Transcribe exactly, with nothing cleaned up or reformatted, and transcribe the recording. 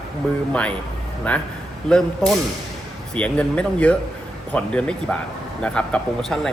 มือใหม่นะ เริ่มต้น เสียเงินไม่ต้องเยอะผ่อนเดือนไม่กี่บาทนะครับกับโปรโมชั่นแรง